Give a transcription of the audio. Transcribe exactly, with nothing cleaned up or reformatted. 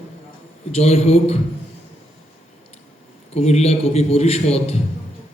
জয় হোক। কুমিল্লা কবি পরিষদ।